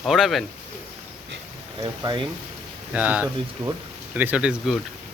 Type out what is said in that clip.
How happened? I am fine. Yeah. Resort is good. Resort is good.